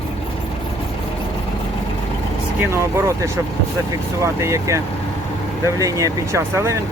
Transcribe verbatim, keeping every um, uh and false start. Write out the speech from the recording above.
Скину обороти, щоб зафіксувати, яке давлення під час. Але він.